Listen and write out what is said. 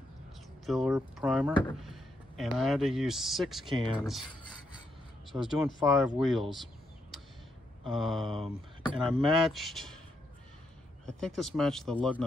filler primer, and I had to use 6 cans. So I was doing 5 wheels. And I matched, I think this matched the lug nut.